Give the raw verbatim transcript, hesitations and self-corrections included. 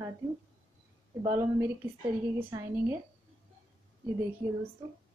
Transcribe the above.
दिखाती हूँ ये बालों में मेरी किस तरीके की शाइनिंग है, ये देखिए दोस्तों।